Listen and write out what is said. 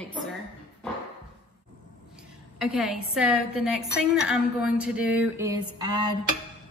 Mixer. Okay, so the next thing that I'm going to do is add